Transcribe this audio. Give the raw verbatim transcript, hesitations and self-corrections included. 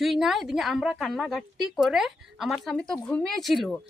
কিছুই নাই। দিয়ে আমরা কান্নাকাটি করে, আমার স্বামী তো ঘুমিয়েছিল।